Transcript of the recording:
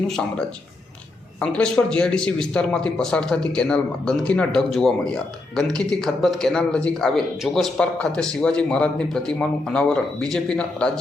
સામ્રાજ્ય. અંકલેશ્વર જીઆઈડીસી વિસ્તારમાંથી પસાર થતી કેનાલમાં ગંદકીના ઢગ જોવા મળ્યા હતા. ગંદકીથી ખદબદ કેનાલ નજીક આવેલ જોગર્સ પાર્ક ખાતે શિવાજી મહારાજની પ્રતિમાનું અનાવરણ બીજેપીના રાજ્ય.